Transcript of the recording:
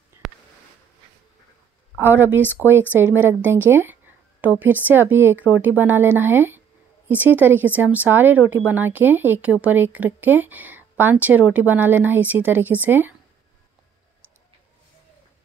और अभी इसको एक साइड में रख देंगे। तो फिर से अभी एक रोटी बना लेना है। इसी तरीके से हम सारे रोटी बना के एक के ऊपर एक रख के 5-6 रोटी बना लेना है इसी तरीके से।